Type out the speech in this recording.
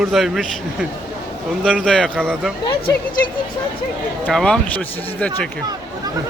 Buradaymış. Onları da yakaladım. Ben çekecektim, sen çektin. Tamam, sizi de çekeyim.